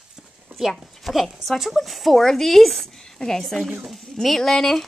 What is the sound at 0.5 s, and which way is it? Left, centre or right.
Sheep, right.